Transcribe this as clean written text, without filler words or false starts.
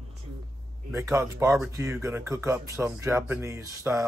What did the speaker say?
Maycocks Barbecue, gonna cook up some Japanese style